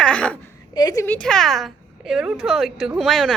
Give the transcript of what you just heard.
এই যে মিঠা, এবার উঠো, একটু ঘুমায়ও না।